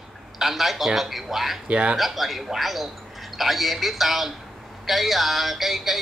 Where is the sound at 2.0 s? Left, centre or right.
Centre.